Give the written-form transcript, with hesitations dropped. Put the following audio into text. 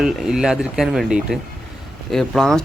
ഇല്ലാതിരിക്കാൻ വേണ്ടിയിട്ട്.